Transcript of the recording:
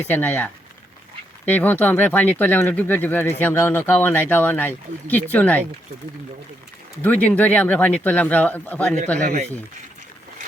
না। এই পর্যন্ত আমরা পানি তোলে আমরা ডুবে ডুবে রয়েছি, আমরা অন্য খাওয়া নাই দাওয়া নাই কিচ্ছু নাই। 2 দিন ধরে আমরা পানি তোলে রয়েছি।